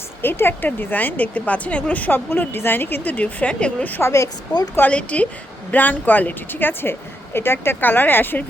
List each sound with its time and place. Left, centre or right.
0.2 s a woman's voice: left; by 3.8 s centre
4.0 s speech: left
4.9 s a woman's voice: centre